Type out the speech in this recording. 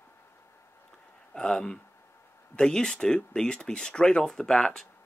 They used to be straight off the bat.